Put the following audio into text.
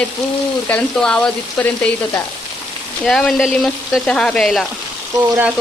पूर, कारण तो आवाज इथपर्यंत येत होता. या मंडळी, मस्त चहा प्यायला कोरा.